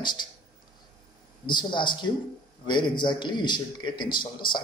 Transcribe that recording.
Next, this will ask you where exactly you should get installed the site.